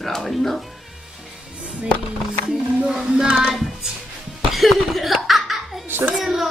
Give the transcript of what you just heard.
Правильно. Синать. Що це?